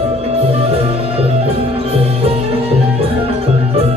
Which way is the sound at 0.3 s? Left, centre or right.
Right.